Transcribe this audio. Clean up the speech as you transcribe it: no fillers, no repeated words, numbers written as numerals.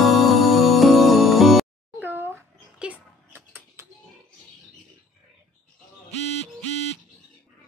Go. Kiss.